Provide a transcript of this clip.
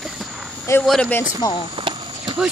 It would have been small.